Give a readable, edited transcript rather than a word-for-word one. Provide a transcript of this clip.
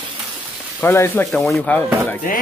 Carla, it's like the one you have, but like.